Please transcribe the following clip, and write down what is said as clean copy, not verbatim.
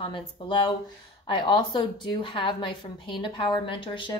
Comments below. I also do have my From Pain to Power mentorship.